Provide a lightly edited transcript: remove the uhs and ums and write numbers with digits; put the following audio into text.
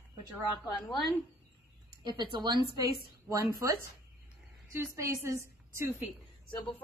Put your rock on one. If it's a one space, 1 foot. Two spaces, 2 feet. So before